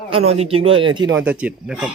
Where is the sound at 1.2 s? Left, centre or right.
Centre.